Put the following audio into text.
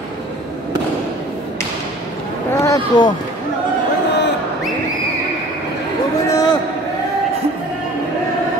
Carajo. Buena.